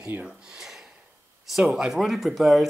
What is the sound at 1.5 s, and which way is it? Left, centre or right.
Speech, centre.